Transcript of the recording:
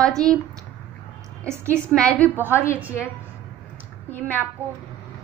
बहुत ही इसकी स्मेल भी बहुत ही अच्छी है। ये मैं आपको।